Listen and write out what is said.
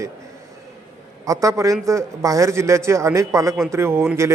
आतापर्यंत बाहेर जिल्ह्याचे अनेक पालकमंत्री होऊन गेले.